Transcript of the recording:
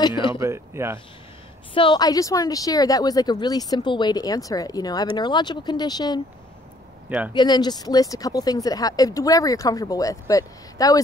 You know, but yeah. So I just wanted to share that was like a really simple way to answer it. You know, I have a neurological condition. Yeah. And then just list a couple things that have, whatever you're comfortable with. But that was